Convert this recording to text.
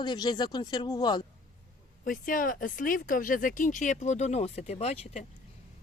Вже й законсервували. Ось ця сливка вже закінчує плодоносити, бачите?